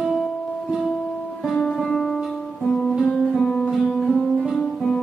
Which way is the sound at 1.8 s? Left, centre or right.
Centre.